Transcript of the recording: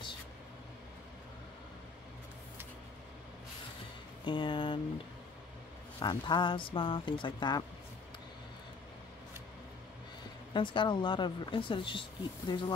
And Fantasma, things like that. And it's got a lot of, it's just, there's a lot.